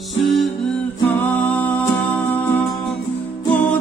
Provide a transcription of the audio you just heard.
释放。我。